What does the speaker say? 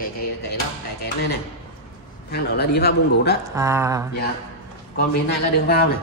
Cái này này, thang đó là đi vào buồng đốt đó. À. Dạ. Còn bên này là đường vào này.